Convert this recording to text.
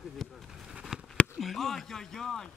Ай-яй-яй!